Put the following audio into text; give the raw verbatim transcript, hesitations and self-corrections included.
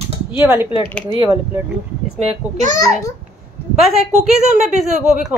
ये वाली प्लेट में दो, ये वाली प्लेट में, इसमें एक कुकीज़ भी है। बस एक कुकीज़ और मैं भी वो भी खाऊं।